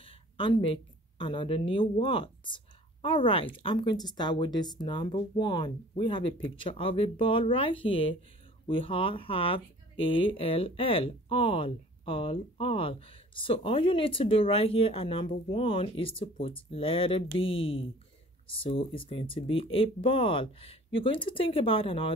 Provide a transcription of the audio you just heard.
and make another new word. All right, I'm going to start with this number one. We have a picture of a ball right here. We all have A-L-L, all, all, all. So all you need to do right here at number one is to put letter B. So it's going to be a ball. You're going to think about another.